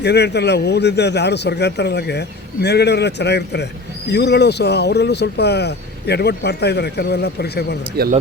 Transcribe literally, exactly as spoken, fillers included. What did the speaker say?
ಏನು ಹೇಳ್ತಾರಲ್ಲ, ಓದಿದ್ದ ದಾರು ಸ್ವರ್ಗ ಅಂತಾರಲ್ಲ, ಹಾಗೆ ಮೇಲ್ಗಡೆಯವರೆಲ್ಲ ಚೆನ್ನಾಗಿರ್ತಾರೆ. ಇವ್ರುಗಳು ಸ್ವ ಅವರಲ್ಲೂ ಸ್ವಲ್ಪ ಎಡವಟ್ಟು ಮಾಡ್ತಾ ಇದ್ದಾರೆ ಕೆಲವೆಲ್ಲ ಪರೀಕ್ಷೆ ಬರೆದ್ರೆ. ಎಲ್ಲ.